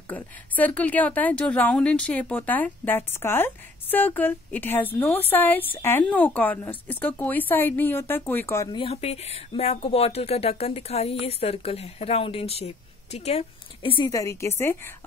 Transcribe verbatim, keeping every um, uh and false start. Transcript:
Circle क्या होता है? जो round in shape होता है, that's called circle. It has no sides and no corners. इसका कोई साइड नहीं होता, कोई कॉर्नर। यहाँ पे मैं आपको बॉटल का ढक्कन दिखा रही हूँ, ये सर्कल है, round in shape, ठीक है। इसी तरीके से।